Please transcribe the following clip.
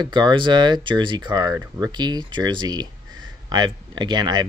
Garza jersey card, rookie jersey. I have